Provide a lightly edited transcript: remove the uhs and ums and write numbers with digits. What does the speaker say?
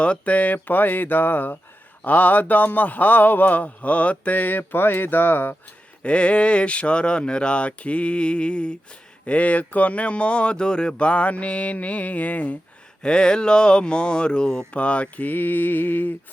হতে পয়দা, আদম হাওয়া হতে পয়দা, এ স্মরণ রাখি। এ কোন মধুর বাণী নিয়ে এলো মরু পাখি।